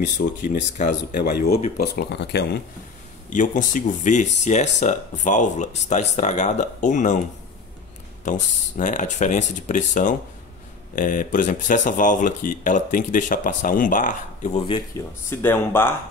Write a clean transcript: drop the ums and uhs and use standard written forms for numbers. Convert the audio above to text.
Emissor aqui nesse caso é o Iobi, eu posso colocar qualquer um. E eu consigo ver se essa válvula está estragada ou não. Então, né, a diferença de pressão, por exemplo, se essa válvula aqui ela tem que deixar passar um bar, eu vou ver aqui, ó. Se der um bar,